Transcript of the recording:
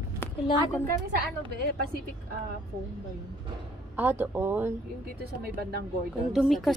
Kailangan ko Doon kami sa ano be, Pacific Foam ba yun? Ah, doon. Yung dito sa may bandang Gordon. Ang dumi.